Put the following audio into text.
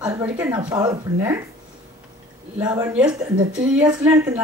அது வரைக்கும் நான் ஃபாலோ பண்ணேன். 11 இயர்ஸ், அந்த 3 இயர்ஸ்லாம் எனக்கு.